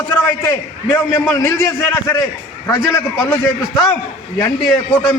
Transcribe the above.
అవసరమైతే మేము మిమ్మల్ని నిలదీసైనా సరే ప్రజలకు పనులు చేపిస్తాం. ఎన్డీఏ కూటమి.